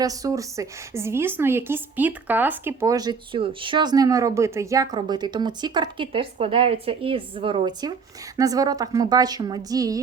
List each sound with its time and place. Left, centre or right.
0.0 s a woman's voice: centre